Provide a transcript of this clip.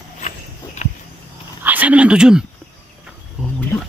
Asa naman to, Jun? Oh, wala.